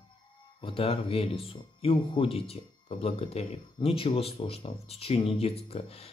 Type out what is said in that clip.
в дар Велесу и уходите, поблагодарив. Ничего сложного. В течение детской